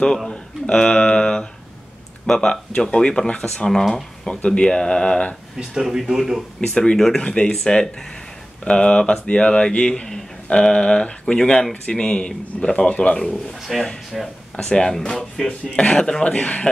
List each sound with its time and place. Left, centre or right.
0.3 s a sound: left
2.2 s speech: left
5.6 s speech: centre
6.6 s speech: centre
7.2 s speech: left
13.7 s speech: centre
14.6 s speech: centre
15.0 s speech: centre
15.8 s speech: centre
16.3 s speech: left